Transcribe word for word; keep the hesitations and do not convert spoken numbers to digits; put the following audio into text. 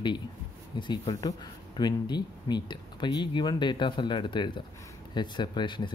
D is equal to twenty meter. അപ്പോൾ ഈ given datas എല്ലാം എടുത്ത് എഴുതുക. H separation is.